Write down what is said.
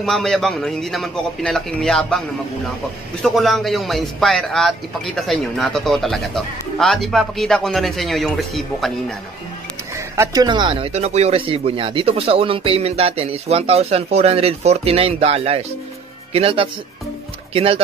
Nagmamayabang, no? Hindi naman po ako pinalaking mayabang ng magulang ko. Gusto ko lang kayong ma-inspire at ipakita sa inyo na totoo talaga to. At ipapakita ko na rin sa inyo yung resibo kanina, no? At yun na nga, no? Ito na po yung resibo niya. Dito po sa unang payment natin is $1,449. Kinaltas.